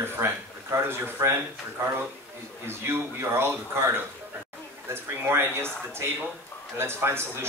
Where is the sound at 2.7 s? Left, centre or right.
Right.